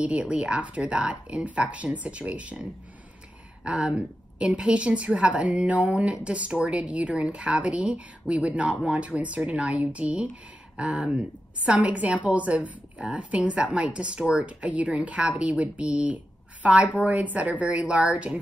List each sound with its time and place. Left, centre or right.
0.0 s a woman's voice: right
3.6 s a woman's voice: centre